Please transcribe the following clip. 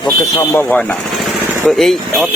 পক্ষে সম্ভব হয় না। তো এই।